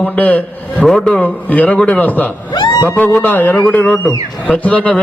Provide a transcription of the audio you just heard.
ఉండే రోడ్డు ఎర్రగుడి రస్తా. తప్పకుండా ఎర్రగుడి రోడ్డు ఖచ్చితంగా.